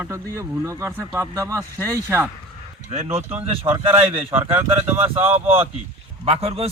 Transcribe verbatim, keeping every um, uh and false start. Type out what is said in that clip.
Tomato দিয়ে ভুনো করছে পাবদা মাছ, সেই স্বাদ। যে নতুন যে সরকার আইবে, সরকারের দ্বারা তোমার চাওয়া পাওয়া কি? বাখরগঞ্জ।